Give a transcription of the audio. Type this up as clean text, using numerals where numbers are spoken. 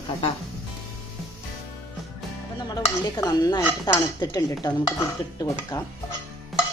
കേട്ടോ. അപ്പം നമ്മുടെ ഉള്ളിയൊക്കെ നന്നായിട്ട് തണുത്തിട്ടുണ്ട് കേട്ടോ. നമുക്ക് ഇതിലേക്ക് ഇട്ട് കൊടുക്കാം.